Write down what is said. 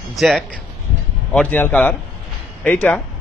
Jack original colour. এইটা।